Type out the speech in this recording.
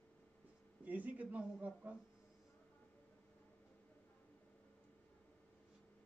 AC कितना होगा आपका?